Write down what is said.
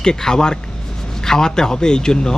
খাবার খাওয়াতে হবে, এই জন্য।